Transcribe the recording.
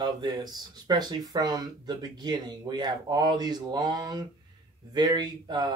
Of this, especially from the beginning, we have all these long, very